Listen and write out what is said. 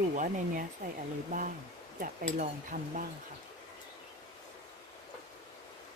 ว่าในเนี้ยใส่อะไรบ้าง จะไปลองทำบ้างค่ะ